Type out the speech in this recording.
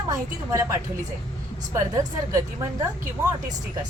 माहिती तुम्हाला पाठवली जाईल. स्पर्धक जर गतिमंद किंवा ऑटिस्टिक असेल.